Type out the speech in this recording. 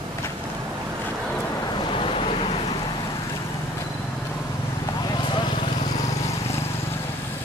(no speech)